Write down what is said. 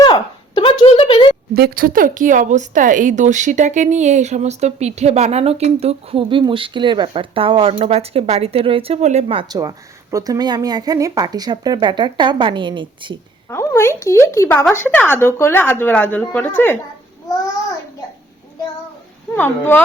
তোমার চুল তো বেঁধে দেখছো তো কি অবস্থা। এই দোষীটাকে নিয়ে এই সমস্ত পিঠে বানানো কিন্তু খুবই মুশকিলের ব্যাপার। তাও অর্ণব আজকে বাড়িতে রয়েছে বলে বাঁচোয়া। প্রথমেই আমি এখানে পাটিসাপটার ব্যাটারটা বানিয়ে নিচ্ছি। ও মাই, কি কি বাবার সাথে আদর করলে, আদর আদর করেছে। বাবা।